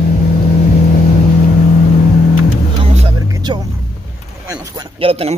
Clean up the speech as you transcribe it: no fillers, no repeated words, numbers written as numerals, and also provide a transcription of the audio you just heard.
Vamos a ver qué show. Bueno, ya lo tenemos.